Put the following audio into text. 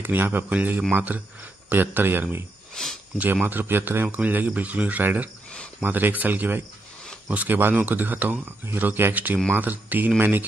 लेकिन यहाँ पे आपको मिल जाएगी मात्र 75,000 में। जी मात्र 75,000 आपको मिल जाएगी बिल्कुल राइडर, मात्र 1 साल की बाइक। उसके बाद मैं आपको दिखाता हूँ हीरो की एक्सट्रीम, मात्र 3 महीने की।